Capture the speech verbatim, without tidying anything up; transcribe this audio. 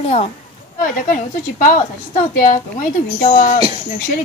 Liệu. Ờ, cho con những số chỉ bao, sao chỉ tao tiền, cũng mấy tôi mình cho những xe.